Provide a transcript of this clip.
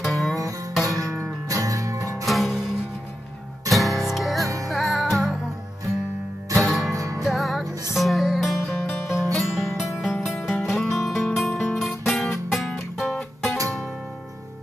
It's getting now, dark to see.